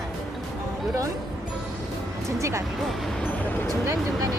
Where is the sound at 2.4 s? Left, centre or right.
Right.